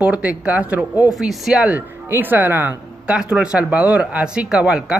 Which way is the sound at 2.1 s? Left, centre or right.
Right.